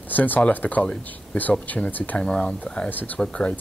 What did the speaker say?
Since I left the college, this opportunity came around at Essex Webcreative.